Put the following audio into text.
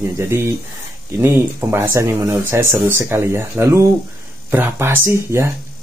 Jadi ini pembahasan yang menurut saya seru sekali ya. Lalu berapa sih ya?